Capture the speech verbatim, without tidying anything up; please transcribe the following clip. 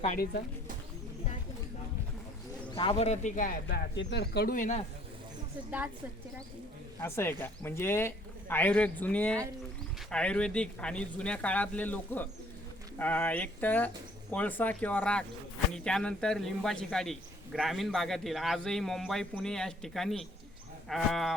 काडीचा का बरं? ते काय दा- ते तर कडू आहे ना. दात स्वच्छ राहते. असं आहे का? म्हणजे आयुर्वेद, जुने आयुर्वेदिक आणि जुन्या काळातले लोक एक तर कोळसा किंवा राख आणि त्यानंतर लिंबाची काडी ग्रामीण भागातील आजही मुंबई, पुणे या ठिकाणी. अं,